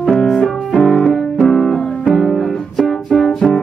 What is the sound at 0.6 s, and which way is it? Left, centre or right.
Music, centre.